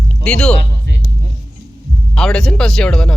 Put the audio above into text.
દીધું આવડે છે ને પછી ચેવડો બનાવ.